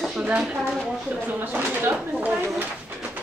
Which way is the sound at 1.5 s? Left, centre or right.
Right.